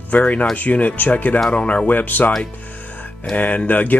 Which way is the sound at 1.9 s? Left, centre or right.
Left.